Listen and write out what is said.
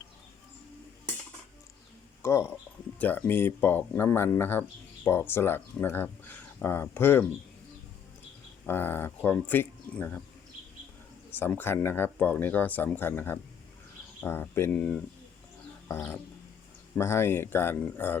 ก็จะมีปลอกน้ำมันนะครับ ปลอกสลักนะครับ เพิ่ม ความฟิกนะครับ สำคัญนะครับ ปลอกนี้ก็สำคัญนะครับ เป็น ไม่ให้การ